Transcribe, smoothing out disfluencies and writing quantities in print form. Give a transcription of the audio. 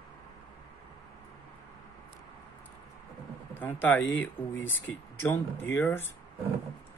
Então tá aí o whisky John Deere.